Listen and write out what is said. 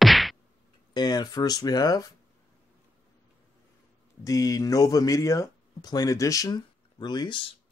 And first we have the Novamedia Plain Edition release.